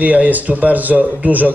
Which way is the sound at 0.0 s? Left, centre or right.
Right.